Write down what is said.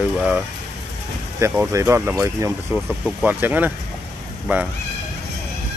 ផ្ទះបងស្រីរតដើម្បីខ្ញុំទៅសួរសុខទុក្ខគាត់អញ្ចឹងណាបាទ។